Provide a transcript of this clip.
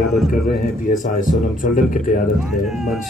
क़यादत कर रहे हैं PSI Sonam Choldal की क़यादत में।